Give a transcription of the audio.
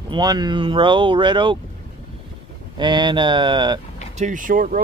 One row red oak and two short row.